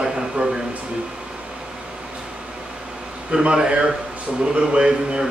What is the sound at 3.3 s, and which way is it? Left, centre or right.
Speech, centre.